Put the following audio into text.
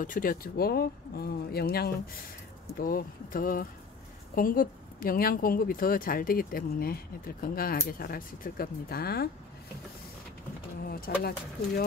줄여주고 영양도 더 영양 공급이 더 잘 되기 때문에 애들 건강하게 자랄 수 있을 겁니다. 잘라주고요.